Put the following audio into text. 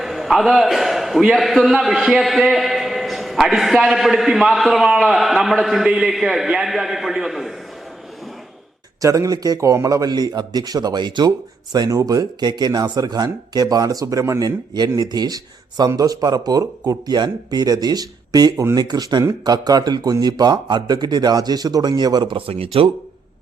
അത് ഉയർത്തുന്ന വിഷയത്തെ അടിസ്ഥാനപ്പെടുത്തി മാത്രമാണ് നമ്മുടെ ചിന്തയിലേക്ക് ഗ്യാൻവാപി പള്ളി വന്നത്. ചടങ്ങിൽ കെ കോമളവല്ലി അധ്യക്ഷത വഹിച്ചു. Sanoop, K K Nasar Khan, K Balasubramanian, N Nidheesh, Santhosh Parappur, Kuttiyan, P Ratheesh, P Unnikrishnan, Kakkattil Kunhippa, advocate Rajesh തുടങ്ങിയവർ പ്രസംഗിച്ചു.